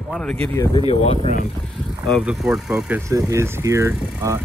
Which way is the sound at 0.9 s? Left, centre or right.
Left.